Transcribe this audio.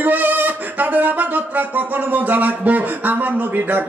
তাদের আবাদতরা কখন মজা লাগবো? আমার নবী ডাক।